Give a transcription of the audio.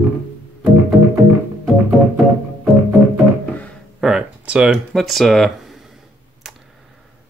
Alright, so let's